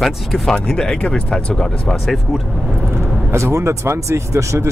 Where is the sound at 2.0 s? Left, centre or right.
Centre.